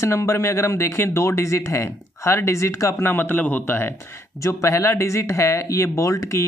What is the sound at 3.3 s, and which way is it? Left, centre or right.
Speech, left.